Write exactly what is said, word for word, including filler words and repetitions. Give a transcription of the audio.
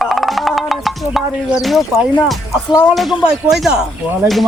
আর একটু বাড়ি গাড়িও পাই না। আসসালামু আলাইকুম ভাই, কই যা? ওয়ালাইকুম।